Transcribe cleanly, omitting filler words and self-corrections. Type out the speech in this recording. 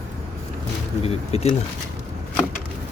Bibitin ah.